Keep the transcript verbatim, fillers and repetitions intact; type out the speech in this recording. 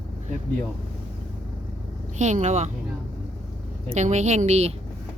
แป๊บเดียว แห้งแล้วเหรอ แห้ง ยังไม่แห้งดี